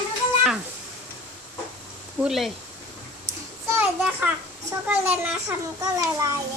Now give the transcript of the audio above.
อ่ะ พูดเลย สวัสดีค่ะ ช็อกโกแลตนะคะมันก็ละลาย